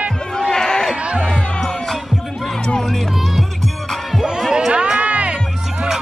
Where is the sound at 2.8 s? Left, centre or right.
Centre.